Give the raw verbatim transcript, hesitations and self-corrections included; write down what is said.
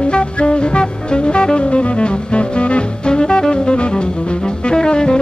(no speech)